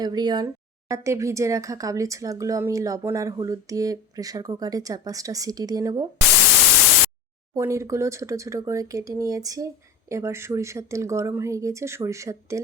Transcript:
Everyone, রাতে ভিজে রাখা কাবলি ছোলাগুলো আমি লবণ আর হলুদ দিয়ে প্রেশার কুকারে 4-5টা সিটি দিয়ে নেব। পনিরগুলো ছোট ছোট করে কেটে নিয়েছি। এবার সরিষার তেল গরম হয়ে গেছে, সরিষার তেল।